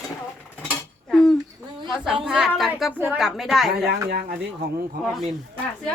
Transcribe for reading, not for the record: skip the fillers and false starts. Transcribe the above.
เขาสัมภาษณ์กันก็พูดกลับไม่ได้ ยังอันนี้ของแอดมิน เสือ